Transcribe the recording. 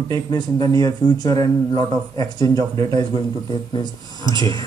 Take place in the near future and lot of exchange of data is going to take place. Ji.